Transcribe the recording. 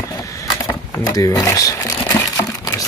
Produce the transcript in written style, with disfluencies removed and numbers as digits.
Дивимось. Ось.